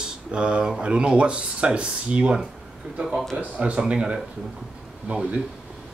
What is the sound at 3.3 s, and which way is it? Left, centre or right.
Speech, right.